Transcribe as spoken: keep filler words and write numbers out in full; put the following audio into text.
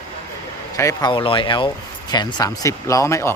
ใช้เพลาลอยแอลแขน สามสิบ ล้อไม่ออก